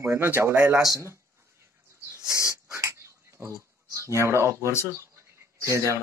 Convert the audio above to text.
भएन, झ्याउ लाग्यो लास्ट होइन। अब यहाँबाट अफ गर्छु, फेरि त्यहाँबाट।